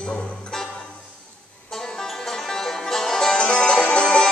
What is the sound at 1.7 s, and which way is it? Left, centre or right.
Music, centre.